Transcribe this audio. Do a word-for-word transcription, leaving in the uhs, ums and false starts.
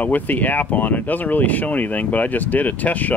With the app on. It doesn't really show anything, but I just did a test shot.